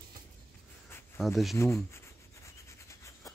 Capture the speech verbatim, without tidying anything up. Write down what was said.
هذا جنون.